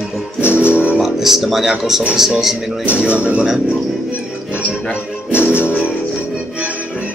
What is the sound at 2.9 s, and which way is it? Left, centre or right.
Speech, right.